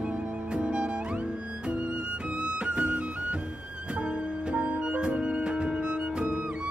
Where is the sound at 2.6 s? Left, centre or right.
Right.